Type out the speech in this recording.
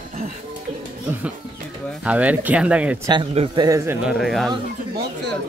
A ver qué andan echando ustedes en los regalos.